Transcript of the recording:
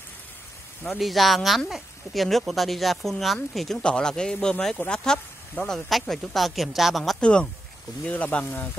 nó đi ra ngắn đấy, cái tia nước của ta đi ra phun ngắn thì chứng tỏ là cái bơm ấy cột áp thấp. Đó là cái cách mà chúng ta kiểm tra bằng mắt thường cũng như là bằng.